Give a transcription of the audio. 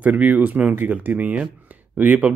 फिर भी उसमें उनकी गलती नहीं है। ये।